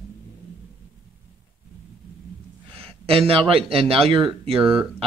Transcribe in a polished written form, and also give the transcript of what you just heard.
And now, right, and now your